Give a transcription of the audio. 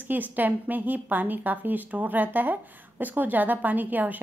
इसकी स्टेम में ही पानी काफ़ी स्टोर रहता है, इसको ज़्यादा पानी की आवश्यकता।